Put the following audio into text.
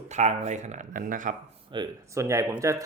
ทางอะไรขนาดนั้นนะครับ เออส่วนใหญ่ผมจะ